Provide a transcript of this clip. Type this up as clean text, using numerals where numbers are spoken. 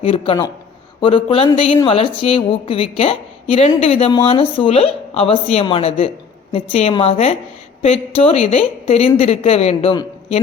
இருக்கணும். ஒரு குழந்தையின் வளர்ச்சியை ஊக்குவிக்க இரண்டு விதமான சூழல் அவசியமானது. நிச்சயமாக பெற்றோர் இதை தெரிந்திருக்க வேண்டும்.